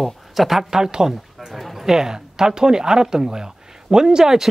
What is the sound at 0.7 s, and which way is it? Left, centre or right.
Speech, centre.